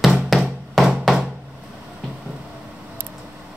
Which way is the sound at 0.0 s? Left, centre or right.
Centre.